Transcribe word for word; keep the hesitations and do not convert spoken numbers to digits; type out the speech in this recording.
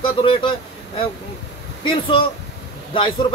का तो रेट है तीन सौ ढाई सौ रुपये।